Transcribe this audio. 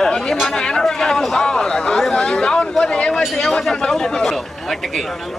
ఇది మనం ఎన్నడూ ఈ దోవను పోతే ఏమైతే డౌట్. మట్టికి.